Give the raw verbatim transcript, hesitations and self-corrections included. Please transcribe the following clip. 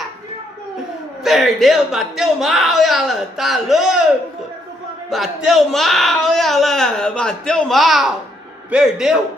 Perdeu, bateu mal, hein, Alan? Tá louco? Bateu mal, hein, Alan? Bateu mal. Perdeu.